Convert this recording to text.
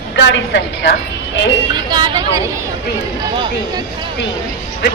गाड़ी संख्या 1 2 3 3 3।